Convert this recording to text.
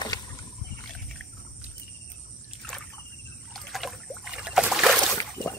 (no speech)